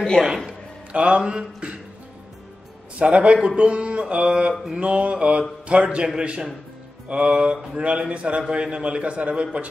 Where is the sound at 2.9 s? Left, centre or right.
Right.